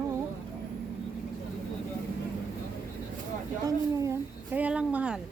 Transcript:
Oo. Kita niyo yan. Kaya lang mahal.